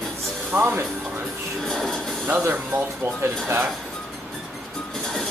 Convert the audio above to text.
Comet Punch, another multiple hit attack.